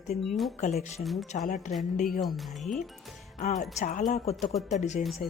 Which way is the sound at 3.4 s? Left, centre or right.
Left.